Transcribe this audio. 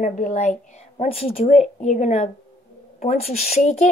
Be like, once you do it, once you shake it,